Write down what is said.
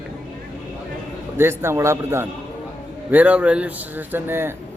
દેશના વડાપ્રધાન વેરાવળ રેલવે સ્ટેશને.